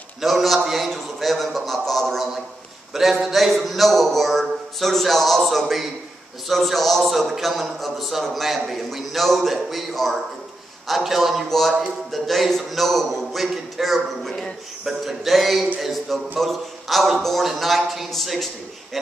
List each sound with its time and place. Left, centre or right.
0.2 s a man's voice: centre